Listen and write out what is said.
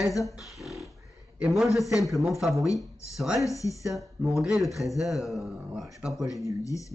Et mon jeu simple, mon favori, sera le 6. Mon regret, le 13. Voilà, je sais pas pourquoi j'ai dit le 10.